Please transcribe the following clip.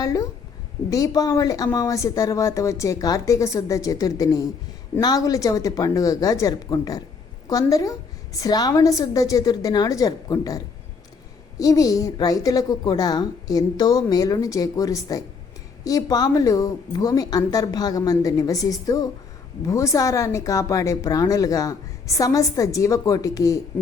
వాళ్ళు దీపావళి అమావాస్య తర్వాత వచ్చే కార్తీక శుద్ధ చతుర్థిని నాగుల చవితి పండుగగా జరుపుకుంటారు. కొందరు శ్రావణ శుద్ధ చతుర్థి నాడు జరుపుకుంటారు. ఇవి రైతులకు కూడా ఎంతో మేలును చేకూరుస్తాయి. ఈ పాములు భూమి అంతర్భాగమందు నివసిస్తూ భూసారాన్ని కాపాడే ప్రాణులుగా సమస్త జీవకోటికి.